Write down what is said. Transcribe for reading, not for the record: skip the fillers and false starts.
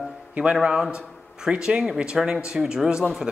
He went around preaching, returning to Jerusalem for the